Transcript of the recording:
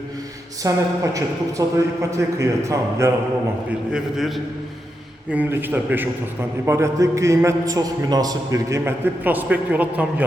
Sənəd paket kupçadır, ipotekaya tam yararlı olan bir evdir. Ümumilikdə 5 otaqdan ibarətdir. Qiymət çox münasib bir qiymətdir. Prospekt yola tam yaxın.